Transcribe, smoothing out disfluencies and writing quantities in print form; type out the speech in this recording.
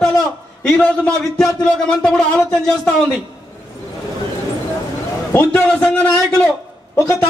ఈ రోజు మా విద్యార్థి లోకం అంతా కూడా ఆలోచన చేస్తా ఉంది. ఉద్యోగ సంఘ నాయకులు ఒక